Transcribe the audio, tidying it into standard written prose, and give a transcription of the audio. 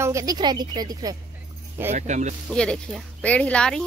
होंगे, दिख रहे दिख रहे दिख रहे। ये देखिए पेड़ हिला रही।